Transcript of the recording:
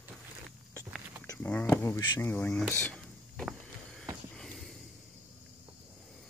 Tomorrow we'll be shingling this.